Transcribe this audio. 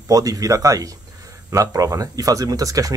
Pode vir a cair na prova, né? E fazer muitas questões.